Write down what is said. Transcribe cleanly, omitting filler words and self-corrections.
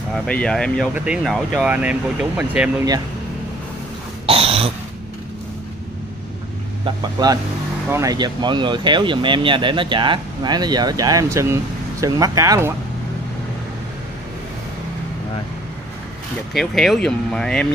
Rồi bây giờ em vô cái tiếng nổ cho anh em cô chú mình xem luôn nha. Tắt bật lên. Con này giật mọi người khéo giùm em nha, để nó trả. Nãy nó giờ nó trả em sưng mắt cá luôn á. Rồi, giật khéo khéo giùm em.